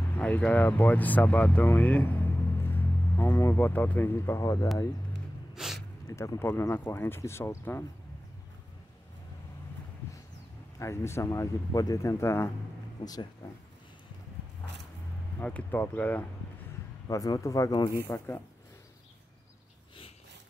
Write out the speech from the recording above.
Aí, galera, bode sabadão aí. Vamos botar o trenzinho pra rodar aí. Ele tá com problema na corrente aqui soltando. Aí me chamaram aqui pra poder tentar consertar. Olha que top, galera. Vai vir outro vagãozinho pra cá.